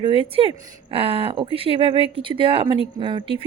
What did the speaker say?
রয়েছে, ওকে সেইভাবে কিছু দেওয়া মানে টিফিন।